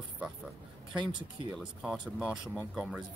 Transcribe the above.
Luftwaffe, came to Kiel as part of Marshal Montgomery's